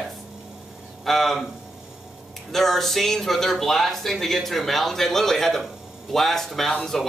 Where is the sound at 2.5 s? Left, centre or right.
Centre.